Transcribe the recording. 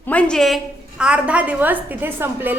म्हणजे अर्धा दिवस तिथे संपलेला.